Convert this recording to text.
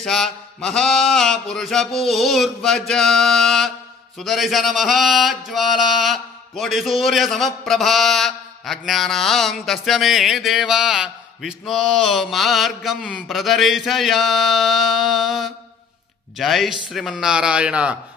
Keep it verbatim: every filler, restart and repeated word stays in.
మహాపురుష పూర్వజ సుదర్శన మహాజ్వాల కోటి సూర్య సమప్రభా అజ్ఞానాం తస్య మే దేవ విష్ణో మార్గం ప్రదర్శయ. జై శ్రీమన్నారాయణ.